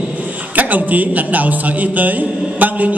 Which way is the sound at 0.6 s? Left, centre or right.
Right.